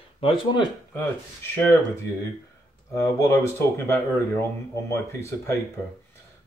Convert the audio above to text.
Now I just want to share with you what I was talking about earlier on my piece of paper.